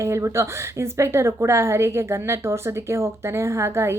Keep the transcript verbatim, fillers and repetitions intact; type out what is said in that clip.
ಹೇಳ್ಬಿಟ್ಟು ಇನ್ಸ್ಪೆಕ್ಟರು ಕೂಡ ಹರಿಗೆ ಗನ್ನ ತೋರ್ಸೋದಕ್ಕೆ ಹೋಗ್ತಾನೆ. ಆಗ.